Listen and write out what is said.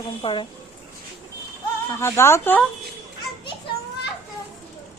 এরকম পারে। হ্যাঁ, দাও তো।